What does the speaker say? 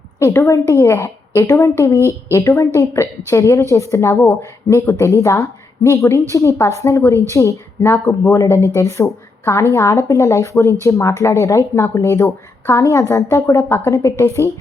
ఎటువంటి చర్యలు చేస్తున్నావో నీకు తెలీదా? నీ గురించి, నీ పర్సనల్ గురించి నాకు బోలెడని తెలుసు. కానీ ఆడపిల్ల లైఫ్ గురించి మాట్లాడే రైట్ నాకు లేదు. కానీ అదంతా కూడా పక్కన పెట్టేసి.